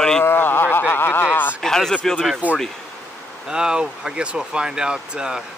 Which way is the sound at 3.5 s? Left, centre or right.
Centre.